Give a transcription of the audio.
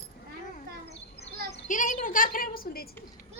हिला इकडून कारखान्यावर बसून द्यायची.